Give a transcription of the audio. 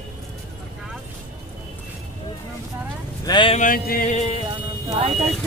Lemon tea.